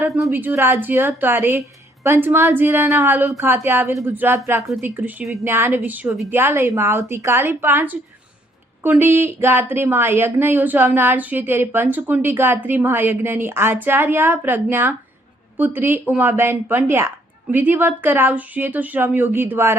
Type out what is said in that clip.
ભારતનું બીજું રાજ્ય, ત્યારે પંચમહાલ જિલ્લાના હાલોલ ખાતે આવેલ ગુજરાત પ્રાકૃતિક કૃષિ વિજ્ઞાન વિશ્વવિદ્યાલયમાં આવતીકાલે પાંચ કુંડી ગાયત્રી મહાયજ્ઞ યોજાનાર છે. ત્યારે પંચકુંડી ગાયત્રી મહાયજ્ઞની આચાર્ય પ્રજ્ઞા પુત્રી ઉમાબેન પંડ્યા વિધિવત કરાવશે. તો શ્રમયોગી દ્વારા.